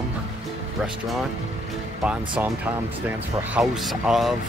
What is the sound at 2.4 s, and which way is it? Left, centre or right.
Speech, centre.